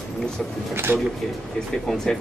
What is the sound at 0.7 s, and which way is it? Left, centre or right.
Speech, right.